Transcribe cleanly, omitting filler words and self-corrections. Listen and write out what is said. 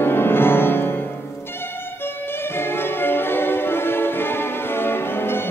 (no speech)